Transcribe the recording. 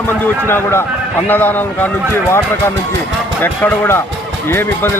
మంది వచ్చినా కూడా అన్నదానాల కాడ నుంచి, వాటర్ కాడ నుంచి ఎక్కడ కూడా ఏమి ఇబ్బంది.